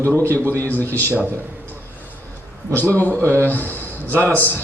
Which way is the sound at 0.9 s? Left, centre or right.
Left.